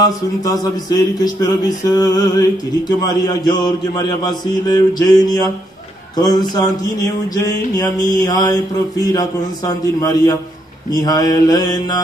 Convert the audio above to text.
Sfânta sa Biserică și pe robii săi, Chirică Maria, Gheorghe, Maria Vasile, Eugenia, Constantin, Eugenia, Mihai, Profira, Constantin, Maria, Mihai, Elena,